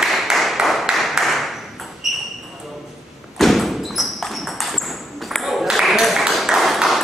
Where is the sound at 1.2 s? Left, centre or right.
Centre.